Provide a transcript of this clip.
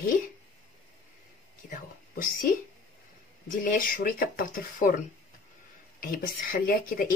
اهي كده اهو. بصي دي اللي هي الشريكة بتاعت الفرن اهي، بس خليها كده.